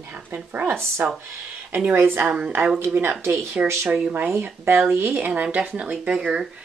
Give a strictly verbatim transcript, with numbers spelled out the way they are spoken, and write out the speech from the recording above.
Happen for us. So anyways, um, I will give you an update here, show you my belly, and I'm definitely bigger.